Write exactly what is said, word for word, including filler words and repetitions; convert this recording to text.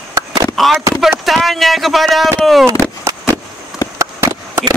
Aku bertanya kepadamu.